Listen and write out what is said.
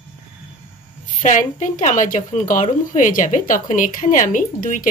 Frying প্যানটা আমার যখন গরম হয়ে যাবে তখন এখানে আমি 2।